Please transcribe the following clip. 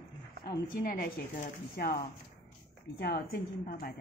那我们今天来写个比较正经八百的。